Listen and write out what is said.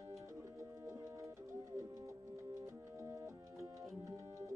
Thing.